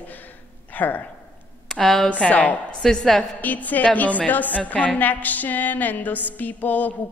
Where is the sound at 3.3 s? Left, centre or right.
Left.